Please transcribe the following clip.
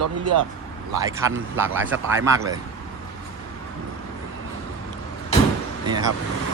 รถให้เลือกหลายคันหลากหลายสไตล์มากเลย นี่นะครับ